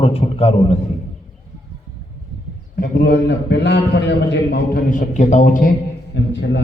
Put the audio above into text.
છુટકારો નથી. ફેબ્રુઆરીના પહેલા અઠવાડિયામાં જેમ માવઠાની શક્યતાઓ છે એમ છેલ્લા